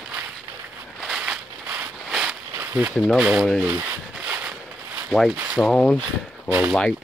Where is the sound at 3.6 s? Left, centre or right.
Right.